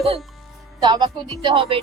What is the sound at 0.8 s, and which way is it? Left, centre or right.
Speech, centre.